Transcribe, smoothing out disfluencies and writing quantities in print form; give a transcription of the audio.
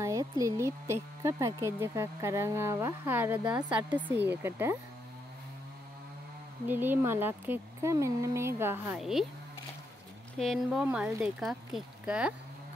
ආයෙත් ලිලිත් එක්ක පැකේජ් එකක් අරන් ආවා 4800කට. ලිලි මලක් එක්ක මෙන්න මේ ගහයි. රේන්බෝ මල් දෙකක් එක්ක.